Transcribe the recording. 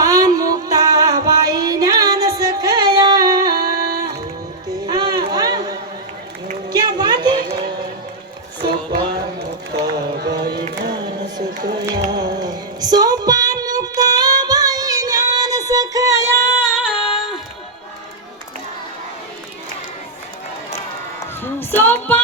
मुक्ताबाई ज्ञान सखया. हा, वा. क्या बात है. सोपान मुक्ताबाई ज्ञान सखया. सोपान मुक्ताबाई ज्ञान सखया. सोपान.